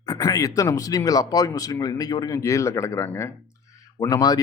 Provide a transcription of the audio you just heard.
எத்தனை முஸ்லீம்கள், அப்பாவி முஸ்லீம்கள் இன்னைக்கு வரைக்கும் ஜெயிலில் கிடக்குறாங்க. உன்ன மாதிரி.